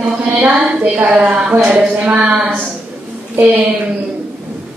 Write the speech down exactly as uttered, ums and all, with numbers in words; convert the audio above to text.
General de cada, bueno, de los demás eh,